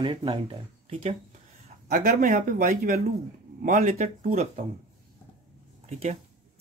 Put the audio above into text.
8 9 10, ठीक है। अगर मैं यहाँ पे y की वैल्यू मान लेते हैं 2 रखता हूँ, ठीक है।